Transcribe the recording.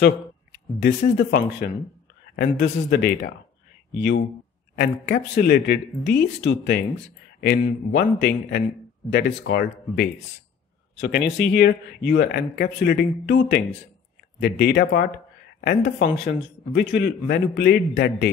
So this is the function and this is the data. You encapsulated these two things in one thing, and that is called base. So can you see here, you are encapsulating two things, the data part and the functions which will manipulate that data.